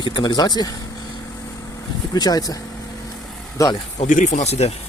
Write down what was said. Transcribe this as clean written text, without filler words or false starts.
Вихід каналізації підключається. Далі, обігрів у нас іде.